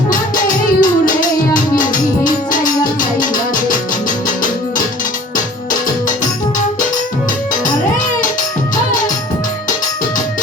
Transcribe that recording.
মানে উড়ে আমি চাইয়া চাইয়া দেখি। আরে।